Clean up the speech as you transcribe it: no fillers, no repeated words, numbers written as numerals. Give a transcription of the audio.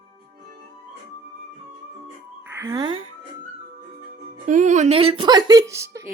ಹಾಂ, ಹ್ಞೂ, nail polish.